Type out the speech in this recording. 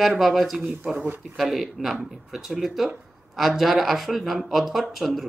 বাবা যিনি পরবর্তীকালে নামে প্রচলিত, আর যার আসল নাম অধরচন্দ্র।